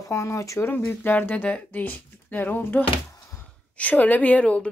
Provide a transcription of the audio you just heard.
Kapağını açıyorum. Büyüklerde de değişiklikler oldu. Şöyle bir yer oldu.